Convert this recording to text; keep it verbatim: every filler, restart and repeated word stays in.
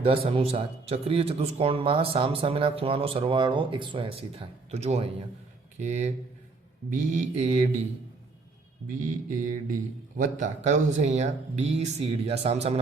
દસ અનુસાર ચક્રીય ચતુષ્કોણમાં સામસામેના ખૂણાનો સરવાળો એકસો એંસી થાય. તો જુઓ અહીંયા કે B A D B A D વત્તા કયો થશે અહીંયા? B C D. આ સામસામેના.